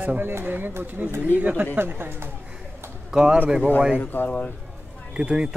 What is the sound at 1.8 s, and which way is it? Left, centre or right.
Speech, right.